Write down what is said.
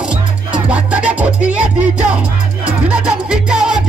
Basabe kuti yetijo. Tunataka kufika.